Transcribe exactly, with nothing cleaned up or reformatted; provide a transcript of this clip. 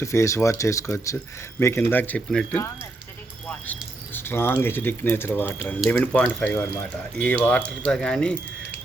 Face wash చేసుకోవచ్చు. మీకు ఇందాక చెప్పినట్టు strong acidic nature water అని eleven point five అనమాట. ఈ వాటర్తో కానీ.